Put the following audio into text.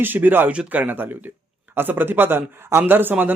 शिबिर आयोजित करण्यात आली होती, असं प्रतिपादन आमदार समाधान.